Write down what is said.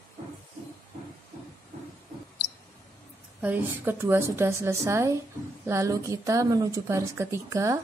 Baris kedua sudah selesai, lalu kita menuju baris ketiga.